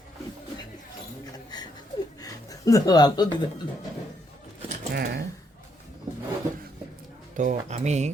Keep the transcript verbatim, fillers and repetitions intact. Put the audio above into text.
ভালো দিতে। হ্যাঁ, তো আমি।